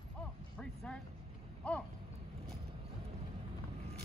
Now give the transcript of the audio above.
Present. Arms.